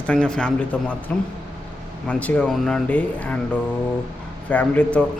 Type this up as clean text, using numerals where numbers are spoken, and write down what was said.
ఖచ్చితంగా ఫ్యామిలీతో మాత్రం మంచిగా ఉండండి. అండ్ ఫ్యామిలీతో.